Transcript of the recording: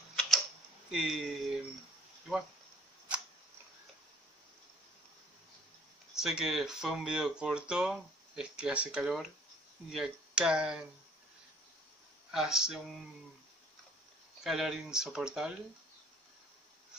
Y bueno, sé que fue un video corto, es que hace calor y acá hace un calor insoportable.